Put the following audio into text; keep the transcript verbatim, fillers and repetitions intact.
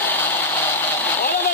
Olha.